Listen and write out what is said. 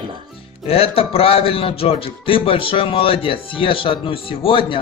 Это правильно, Джоджик, ты большой молодец. Съешь одну сегодня,